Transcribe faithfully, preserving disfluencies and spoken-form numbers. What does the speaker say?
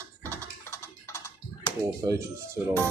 Four features, two dollars.